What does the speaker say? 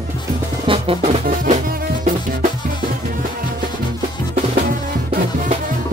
(no speech)